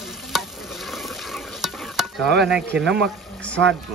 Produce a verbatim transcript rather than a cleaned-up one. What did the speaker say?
તો હવે નાખીએ નમક સ્વાદ.